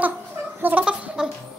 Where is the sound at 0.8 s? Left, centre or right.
Centre.